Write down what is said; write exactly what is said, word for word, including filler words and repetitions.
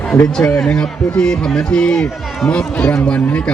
เรียนเชิญนะครับผู้ที่ทำหน้าที่มอบรางวัลให้กับ